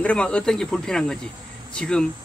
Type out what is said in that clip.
그러면 어떤 게 불편한 건지 지금.